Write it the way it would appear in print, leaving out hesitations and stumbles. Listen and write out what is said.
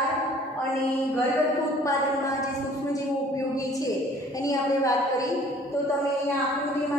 અને ઘરગથ્થુ ઉત્પાદનમાં જે સૂક્ષ્મજીવો ઉપયોગી છે એની આપણે વાત કરી. તો તમે અહીંયા આકૃતિમાં